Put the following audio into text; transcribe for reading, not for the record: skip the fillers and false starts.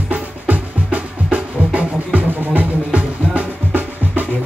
Poco a poquito acomodando el ejemplar.